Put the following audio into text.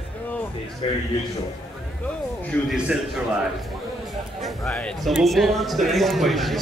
It's very neutral, true decentralized. Right. So we'll move on to the next question.